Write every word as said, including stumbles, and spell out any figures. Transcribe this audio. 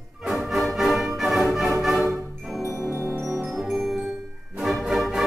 (no speech)